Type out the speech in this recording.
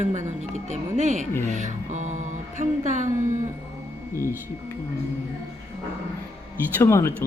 500만 원이기 때문에 예. 평당 20평 2천만 원 정도.